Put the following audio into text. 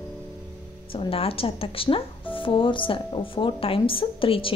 So ಒಂದು arch ಆದ ತಕ್ಷಣ 4 ಟೈಮ್ಸ್ 3 ಚೈನ್.